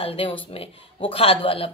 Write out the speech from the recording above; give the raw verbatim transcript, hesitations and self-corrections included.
दें उसमें वो खाद वाला।